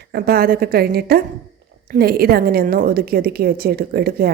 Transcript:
അപ്പോൾ അതൊക്കെ കഴിഞ്ഞിട്ട് ഇതങ്ങനെയൊന്ന് ഒതുക്കി ഒതുക്കി വെച്ച് എടുക്കുകയാണ്.